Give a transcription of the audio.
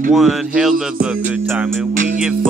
One hell of a good time, and we get